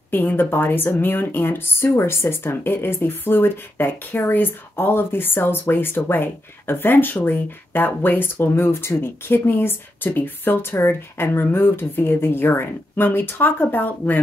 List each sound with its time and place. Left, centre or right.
0.1 s speech: left